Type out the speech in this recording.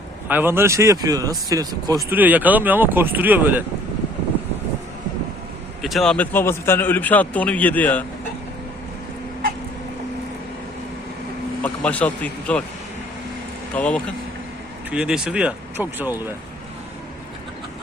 Hayvanları şey yapıyor, nasıl söyleyeyim size, koşturuyor, yakalamıyor ama koşturuyor böyle. Geçen Ahmet babası bir tane ölü bir şey attı, onu yedi ya. Bakın maşallah Hintimize bak. Tavuğa bakın. Tüylerini değiştirdi ya. Çok güzel oldu be.